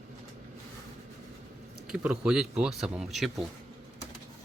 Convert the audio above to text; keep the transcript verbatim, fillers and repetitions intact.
Які проходять по самому чіпу.